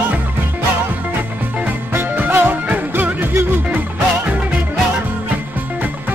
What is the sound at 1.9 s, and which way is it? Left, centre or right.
Music, right.